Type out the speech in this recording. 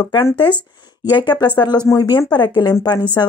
Crocantes y hay que aplastarlos muy bien para que el empanizado.